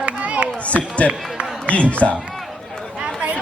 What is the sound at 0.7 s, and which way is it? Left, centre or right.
A man's voice, left.